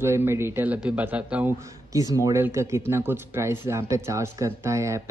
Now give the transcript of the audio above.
जो है मैं डिटेल अभी बताता हूँ किस मॉडल का कितना कुछ प्राइस यहाँ पे चार्ज करता है।